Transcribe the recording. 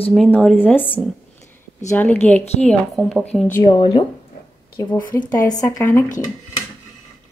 Menores assim. Já liguei aqui, ó, com um pouquinho de óleo, que eu vou fritar essa carne aqui.